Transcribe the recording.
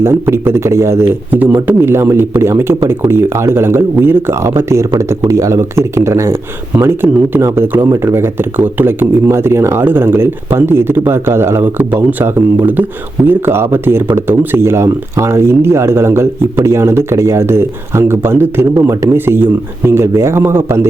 தான் பிடிப்பது கிடையாது. இது மட்டும் இல்லாமல் இப்படி அமைக்கப்படக்கூடிய ஆடுகளங்கள் உயிருக்கு ஆபத்து ஏற்படுத்தக்கூடிய அளவுக்கு இருக்கின்றன. மணிக்கு 140 கிலோமீட்டர் வேகத்திற்கு ஒத்துழைக்கும் இம்மாதிரியான ஆடுகளங்களில் பந்து எதிர்பார்க்காத அளவுக்கு பவுன்ஸ் ஆகும் பொழுது உயிருக்கு ஆபத்து ஏற்படுத்தவும் செய்யலாம். ஆனால் இந்திய ஆடுகளங்கள் இப்படியானது கிடையாது. அங்கு பந்து திரும்ப மட்டுமே செய்யும். நீங்கள் வேகமாக பந்தை